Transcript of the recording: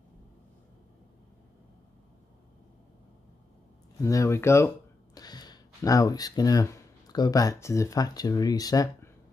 And there we go. Now it's gonna go back to the factory reset.